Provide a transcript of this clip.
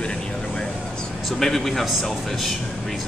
It any other way, I guess. So maybe we have selfish reasons.